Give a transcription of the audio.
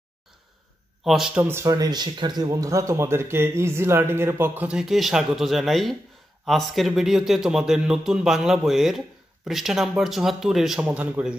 অষ্টম শ্রেণীর শিক্ষার্থী বন্ধুরা, তোমাদেরকে ইজি লার্নিং এর পক্ষ থেকে স্বাগত জানাই। আজকের ভিডিওতে তোমাদের নতুন বাংলা বইয়ের পৃষ্ঠা নাম্বার 74 এর সমাধান করে।